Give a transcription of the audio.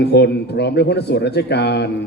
คนพร้อมด้วยหัวหน้าส่วนราชการ